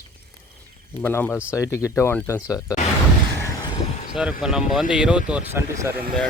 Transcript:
இப்போ நம்ம சைட்டுக்கிட்ட வந்துட்டோம் சார். சார் இப்போ நம்ம வந்து 21 சென்ட் சார் இந்த.